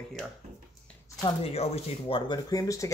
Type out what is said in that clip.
Here. It's time that you always need water. We're going to cream this together.